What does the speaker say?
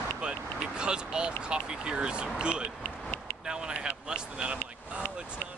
But because all coffee here is good, now when I have less than that, I'm like, oh, it's not.